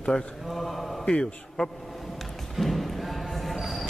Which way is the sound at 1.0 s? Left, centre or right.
Centre.